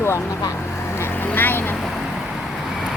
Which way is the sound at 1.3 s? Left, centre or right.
Left.